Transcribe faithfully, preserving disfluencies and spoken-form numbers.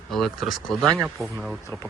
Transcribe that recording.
Електроскладання, повний електропакет.